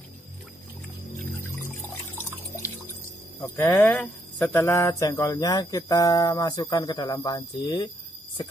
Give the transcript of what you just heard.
Oke, setelah jengkolnya kita masukkan ke dalam panci.